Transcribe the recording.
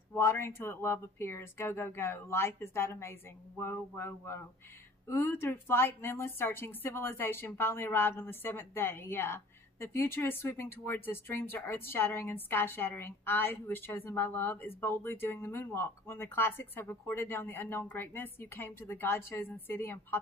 Watering till love appears. Go, go, go. Life is that amazing. Whoa, whoa, whoa. Ooh, through flight and endless searching, civilization finally arrived on the seventh day. Yeah. The future is sweeping towards us. Dreams are earth-shattering and sky-shattering. I, who was chosen by love, is boldly doing the moonwalk. When the classics have recorded down the unknown greatness, you came to the God-chosen city and